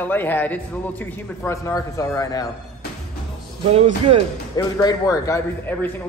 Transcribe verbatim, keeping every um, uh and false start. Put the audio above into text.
L A had. It's a little too humid for us in Arkansas right now. But it was good. It was great work. I every, every single